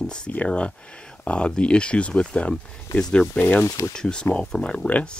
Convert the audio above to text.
Sierra. The issues with them is their bands were too small for my wrist.